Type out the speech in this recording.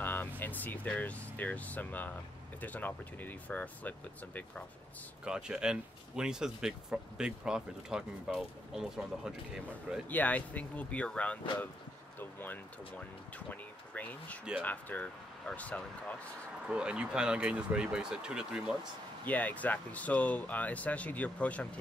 And see if there's an opportunity for a flip with some big profits. Gotcha. And when he says big profits, we're talking about almost around the 100K mark, right? Yeah, I think we'll be around the 1 to 120 range after our selling costs. Cool. And you plan on getting this ready by, you said, 2 to 3 months? Yeah, exactly. So essentially the approach I'm